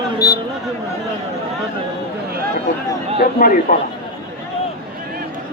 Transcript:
এখন বেতমারির পালা।